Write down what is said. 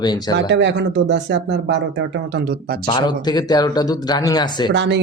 ইনশাল্লাহ। মাটাও এখনো দুধ আছে আপনার 12-13টার মতন দুধ পাচ্ছে। 12 থেকে 13টা দুধ রানিং আছে। রানিং।